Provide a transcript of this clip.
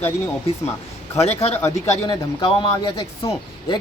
અધિકારીની ઓફિસમાં ખરેખર અધિકારીઓને ધમકાવવામાં આવ્યા છે? શું? એક